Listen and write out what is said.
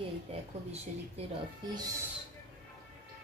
এই দেখো বিশ্বজিতের অফিস।